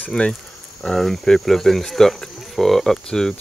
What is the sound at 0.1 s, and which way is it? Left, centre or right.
Speech, centre.